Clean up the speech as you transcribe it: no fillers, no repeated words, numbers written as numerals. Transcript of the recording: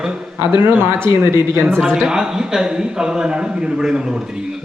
അതിനോട് മാച്ച് ചെയ്യുന്ന രീതിക്ക് അനുസരിച്ചിട്ട് ഈ കളർ തന്നെയാണ് പിന്നീട് ഇവിടെ നമ്മൾ കൊടുത്തിരിക്കുന്നത്.